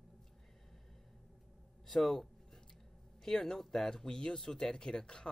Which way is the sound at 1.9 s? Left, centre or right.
Centre.